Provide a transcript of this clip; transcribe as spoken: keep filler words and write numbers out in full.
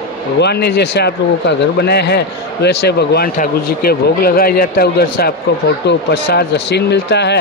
भगवान ने जैसे आप लोगों का घर बनाया है वैसे भगवान ठाकुर जी के भोग लगाया जाता है। उधर से आपको फोटो प्रसाद रसीद मिलता है।